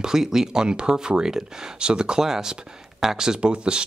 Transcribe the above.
Completely unperforated. So the clasp acts as both the